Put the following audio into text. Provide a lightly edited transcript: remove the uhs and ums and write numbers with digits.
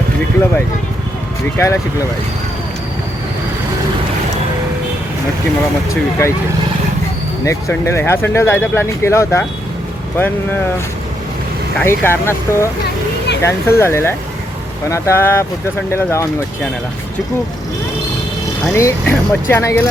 विकलं पाहिजे, विकायला शिकलं पाहिजे. नक्की मला मच्छी विकायची नेक्स्ट संडेला. ह्या संडेला जायचा प्लॅनिंग केला होता, पण काही कारणास्तव कॅन्सल झालेला आहे. पण आता पुढच्या संडेला जाऊ आम्ही मच्छी आणायला. चिकू आणि मच्छी आणायला गेलं.